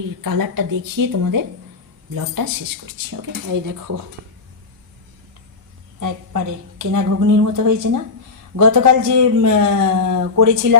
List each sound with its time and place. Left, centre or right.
0.2 s a man's voice: right
3.2 s a man's voice: right
6.0 s a man's voice: right